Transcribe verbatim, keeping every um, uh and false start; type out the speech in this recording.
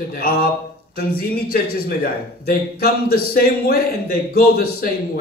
Today. आप तंजीमी churches में जाएं। They come the same way and they go the same way.